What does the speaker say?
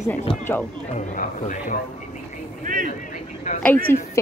Isn't it? It's not Joel. Oh, I thought it was Joel. 85th.